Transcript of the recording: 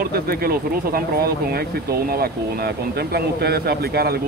De que los rusos han probado con éxito una vacuna, ¿contemplan ustedes aplicar algún